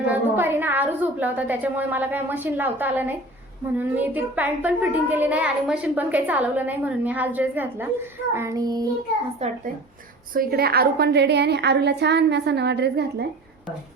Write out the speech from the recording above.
दुपारी ना आरू झोपला होता, त्याच्यामुळे मला काय मशीन लावता आलं नाही, म्हणून मी ती पॅन्ट पण फिटिंग केली नाही आणि मशीन पण काही चालवलं नाही, म्हणून मी हाच ड्रेस घातला आणि मस्त वाटतंय. सो इकडे आरू पण रेडी आणि आरूला छान मी असा नवा ड्रेस घातलाय.